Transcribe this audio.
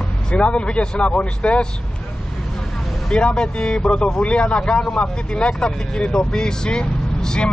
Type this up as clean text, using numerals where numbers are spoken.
Συνάδελφοι και συναγωνιστές, πήραμε την πρωτοβουλία να κάνουμε αυτή την έκτακτη κινητοποίηση σήμερα.